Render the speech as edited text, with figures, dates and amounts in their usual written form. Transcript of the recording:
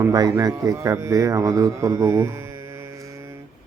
Bike না cake কাটবে আমাদের উৎপল বাবু।